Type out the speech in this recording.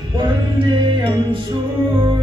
One day I'm sure.